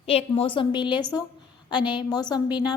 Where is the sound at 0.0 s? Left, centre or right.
Left.